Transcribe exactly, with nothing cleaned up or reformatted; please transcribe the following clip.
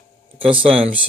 Касаемся.